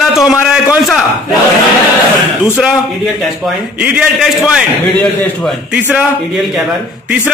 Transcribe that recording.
तो हमारा है कौन सा? दूसरा EDL test point, EDL test point, EDL test point, तीसरा EDL cable, तीसरा।